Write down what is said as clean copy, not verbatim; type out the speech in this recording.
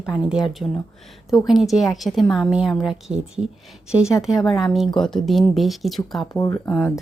পানি দেওয়ার জন্য। তো ওখানে যেয়ে একসাথে মা মেয়ে আমরা খেয়েছি। সেই সাথে আবার আমি গত দিন বেশ কিছু কাপড়